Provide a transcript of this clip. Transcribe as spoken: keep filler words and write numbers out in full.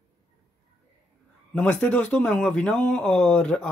नमस्ते दोस्तों, मैं हूं अभिनव और।